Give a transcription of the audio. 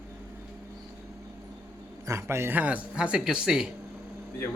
อ่ะไป50.4 นี่ยัง